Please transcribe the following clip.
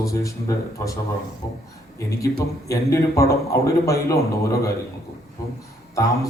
അസോസിയേഷന്റെ ട്രഷററാണ്. അപ്പം എനിക്കിപ്പം എന്റെ ഒരു പടം അവിടെ ഒരു ബൈലോ ഉണ്ട് ഓരോ കാര്യങ്ങൾക്കും. അപ്പം താമസ.